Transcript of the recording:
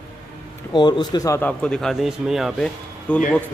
और उसके साथ आपको दिखा दें इसमें यहाँ पे टूल बॉक्स।